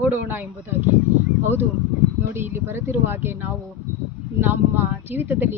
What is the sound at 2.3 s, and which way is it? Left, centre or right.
Speech, right.